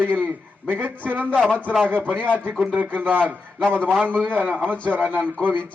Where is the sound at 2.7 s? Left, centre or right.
Right.